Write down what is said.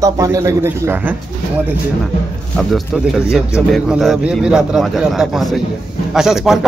पाने लगी, देखिए चुका है, देखिए ना। अब दोस्तों चलिए जो लेग होता है 3 बार घुमा जाता है। अच्छा।